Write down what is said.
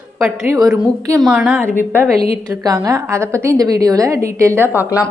பற்றி ஒரு முக்கியமான அறிவிப்பை வெளியிட்டிருக்காங்க. அதை பற்றி இந்த வீடியோவில் டீட்டெயில்டாக பார்க்கலாம்.